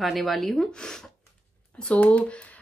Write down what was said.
दिखाने वाली हूँ। सो।